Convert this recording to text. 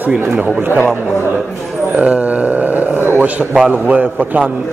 انه بالكرم واستقبال الضيف، فكان.